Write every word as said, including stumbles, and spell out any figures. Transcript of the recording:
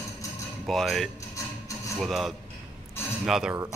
but with a, another.